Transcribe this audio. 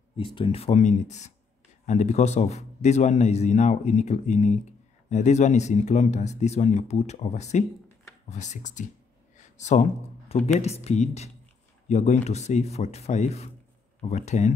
is 24 minutes. And because of this one is in now this one is in kilometers, this one you put over 60. So to get speed, you are going to say 45 over 10.